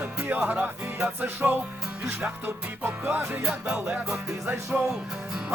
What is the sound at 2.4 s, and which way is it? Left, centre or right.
Music, right.